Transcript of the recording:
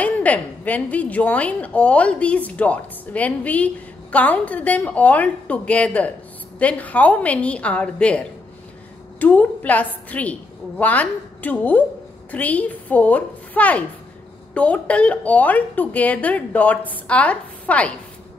Them, when we join all these dots, when we count them all together, then how many are there? 2 plus 3, 1, 2, 3, 4, 5. Total all together dots are 5.